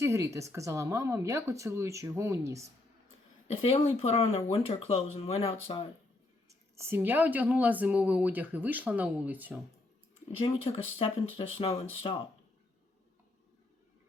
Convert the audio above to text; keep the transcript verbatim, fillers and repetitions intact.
Зігріти, сказала мама, м'яко цілуючи його у ніс. The family put on their winter clothes and went outside. Сім'я одягнула зимовий одяг і вийшла на вулицю. Jimmy took a step into the snow and stopped.